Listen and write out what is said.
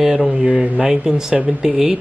Merong year 1978.